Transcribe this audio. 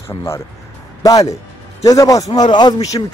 Basqınları. Bəli, gecə basqınları azmış kimi.